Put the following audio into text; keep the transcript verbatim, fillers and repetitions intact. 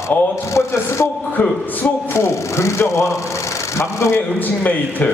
어, 첫 번째 스도크, 스도쿠 긍정왕 감동의 음식 메이트.